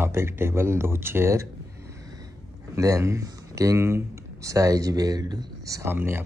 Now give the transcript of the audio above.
यहाँ पे एक table, दो chair, then king size bed सामने।